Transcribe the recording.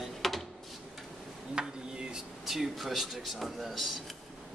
You need to use two push sticks on this.